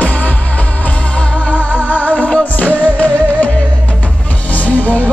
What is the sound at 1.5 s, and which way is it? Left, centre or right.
Music, left.